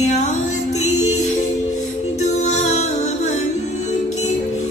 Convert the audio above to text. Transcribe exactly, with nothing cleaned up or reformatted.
आती है दुआ बन के।